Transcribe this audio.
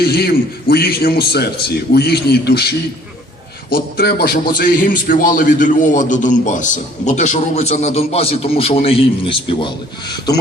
Гімн у їхньому серці, у їхній душі. От треба, щоб оцей гімн співали від Львова до Донбаса. Бо те, що робиться на Донбасі, тому що вони гімн не співали. Тому